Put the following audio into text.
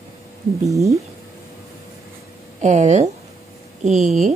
B L A.